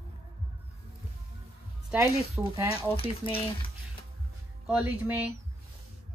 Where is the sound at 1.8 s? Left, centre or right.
Centre.